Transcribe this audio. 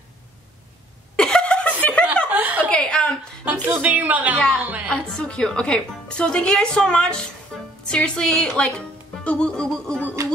Okay, I'm still thinking about that moment. That's so cute. Okay, so thank you guys so much. Seriously, like, ooh, ooh, ooh, ooh, ooh.